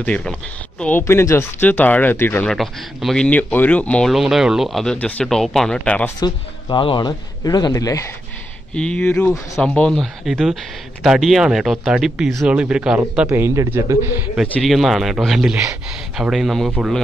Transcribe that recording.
തീർക്കണം. ടോപ്പിന് ജസ്റ്റ് താഴെ എത്തിയിട്ടുണ്ട് കേട്ടോ. നമുക്ക് ഇനി ഒരു മുകളിലും കൂടെ ഉള്ളൂ. അത് ജസ്റ്റ് ടോപ്പാണ്, ടെറസ് ഭാഗമാണ്. ഇവിടെ കണ്ടില്ലേ ഈ ഒരു സംഭവം, ഇത് തടിയാണ് കേട്ടോ. തടി പീസുകൾ ഇവർ കറുത്ത പെയിന്റ് അടിച്ചിട്ട് വെച്ചിരിക്കുന്നതാണ് കേട്ടോ. കണ്ടില്ലേ, അവിടെ നമുക്ക് ഫുള്ള്.